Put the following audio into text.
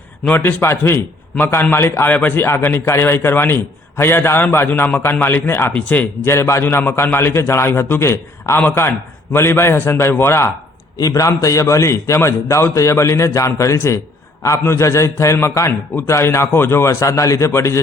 Notice પાઠવી મકાન માલિક આવ્યા પછી આગળની કાર્યવાહી કરવાની હૈયાધારણ બાજુના મકાન માલિકને આપી છે. જ્યારે બાજુના મકાન માલિકે જણાવ્યું હતું કે આ મકાન વલીભાઈ હસનભાઈ વોરા, ઇબ્રાહિમ તૈયબ અલી તેમજ દાઉદ તૈયબ અલીને જાણ કરેલ છે. આપનું જર્જરિત થયેલ મકાન ઉતરાવી નાખો, જો વરસાદના લીધે પડી જશે.